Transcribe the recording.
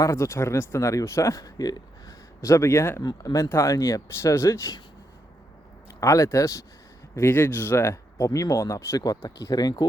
Bardzo czarne scenariusze, żeby je mentalnie przeżyć, ale też wiedzieć, że pomimo na przykład takich rynków,